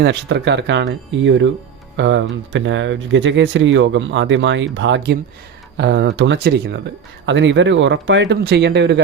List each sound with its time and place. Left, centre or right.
0.0 s speech: right